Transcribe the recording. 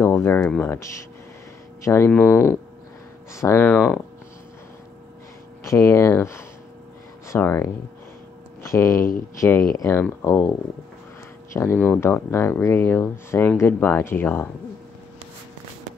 All very much. Johnny Mo, signing off. KJMO. Johnny Mo Dark Knight Radio, saying goodbye to y'all.